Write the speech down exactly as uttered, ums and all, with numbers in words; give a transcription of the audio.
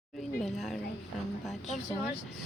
Belaro from Batch four.